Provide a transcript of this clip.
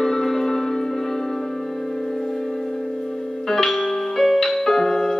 (no speech)